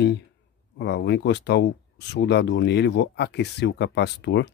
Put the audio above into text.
Olha lá, vou encostar o soldador nele, vou aquecer o capacitor.